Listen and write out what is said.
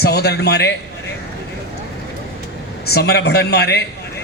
സഹോദരന്മാരെ, സമരഭടന്മാരെ,